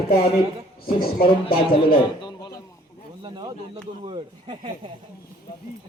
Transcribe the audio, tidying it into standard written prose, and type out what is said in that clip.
आणि सिक्स मारून बाद झालेला आहे. 2ला 9, 2ला 2 वर.